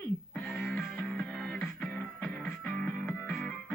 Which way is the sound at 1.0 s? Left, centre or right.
Centre.